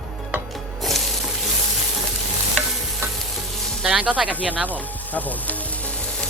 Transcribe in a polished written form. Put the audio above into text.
จากนั้นก็ใส่กระเทียมนะครับผม ครับผม